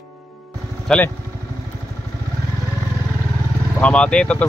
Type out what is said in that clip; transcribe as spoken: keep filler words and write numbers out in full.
चलें तो हम आते हैं, तब तक।